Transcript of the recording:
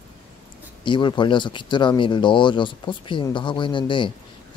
입을 벌려서 귀뚜라미를 넣어줘서 force feeding도 하고 했는데.